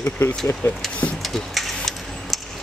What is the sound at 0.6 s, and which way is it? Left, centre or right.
Speech, left.